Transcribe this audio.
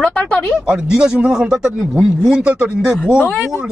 몰라, 딸딸이? 아니, 네가 지금 생각하는 딸딸이는 뭔 딸딸인데 뭘.